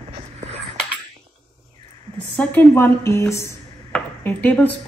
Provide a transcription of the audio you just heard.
The second one is a tablespoon.